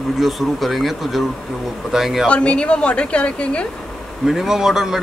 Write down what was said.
Video शुरू करेंगे तो जरूर वो बताएंगे आपको। और मिनिमम ऑर्डर क्या रखेंगे? Minimum order.